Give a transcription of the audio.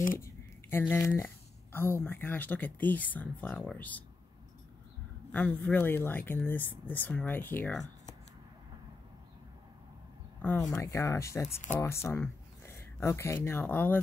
And then, oh my gosh, look at these sunflowers. I'm really liking this one right here. Oh my gosh, that's awesome. Okay, now all of